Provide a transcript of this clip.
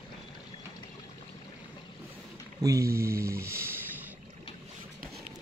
Wih.